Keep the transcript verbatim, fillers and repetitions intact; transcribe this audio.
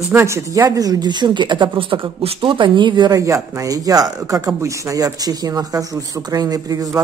Значит, я вяжу, девчонки, это просто как что-то невероятное. Я, как обычно, я в Чехии нахожусь, с Украины привезла.